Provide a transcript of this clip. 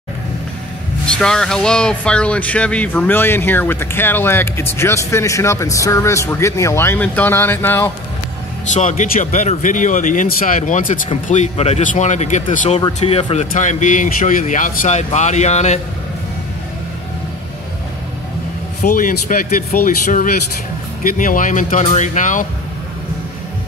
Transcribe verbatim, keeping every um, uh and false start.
Star, hello, Fireland Chevy, Vermilion here with the Cadillac. It's just finishing up in service. We're getting the alignment done on it now. So I'll get you a better video of the inside once it's complete, but I just wanted to get this over to you for the time being, show you the outside body on it. Fully inspected, fully serviced, getting the alignment done right now.